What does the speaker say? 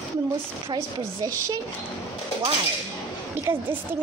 The most prized possession? Why? Because this thing.